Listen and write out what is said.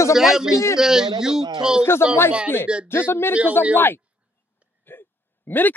I'm light skinned. Sammy say you told It's because I'm light skinned. somebody that didn't Just admit it because I'm tell him. light. Admit it.